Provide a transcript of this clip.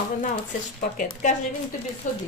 Вона оце ж пакет. Каже, він тобі сходить.